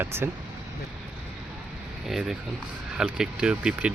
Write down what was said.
আছেন। এই দেখুন, হালকা একটু পিঁপড়ে।